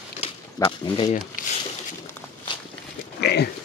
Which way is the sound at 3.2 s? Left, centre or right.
Left.